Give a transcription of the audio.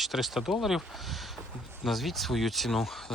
300 доларів. Назвіть свою ціну.